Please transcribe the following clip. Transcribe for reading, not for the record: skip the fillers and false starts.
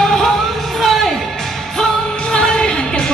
空虛，空虛，行近。